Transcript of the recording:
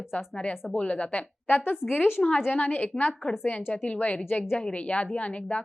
असणार आहे असं बोललं जात आहे. त्यातच गिरीश महाजन आणि एकनाथ खडसे यांच्यातील वैर जगजाहीर आहे. याआधी अनेकदा.